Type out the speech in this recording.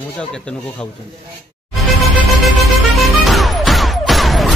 ଆଉ କେତେ ଲୋକ ଖାଉଛନ୍ତି।